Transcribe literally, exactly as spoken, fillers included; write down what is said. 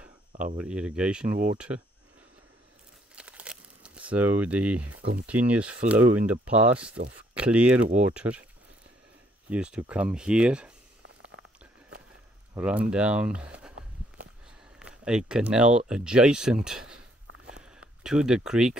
Our irrigation water. So the continuous flow in the past of clear water used to come here, run down a canal adjacent to the creek.